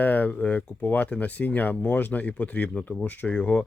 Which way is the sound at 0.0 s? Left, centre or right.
Left.